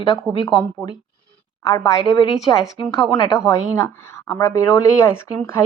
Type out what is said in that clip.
খুবই কম পরি। আর বাইরে বেরিয়েছি আইসক্রিম খাবো না, এটা হয়ই না। আমরা বেরোলেই আইসক্রিম খাই।